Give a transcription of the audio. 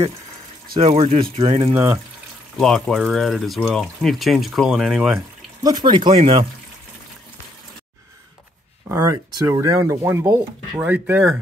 So we're just draining the block while we're at it as well. Need to change the coolant anyway. Looks pretty clean though. All right, so we're down to one bolt right there.